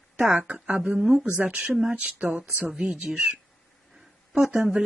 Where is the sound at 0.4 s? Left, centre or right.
Right.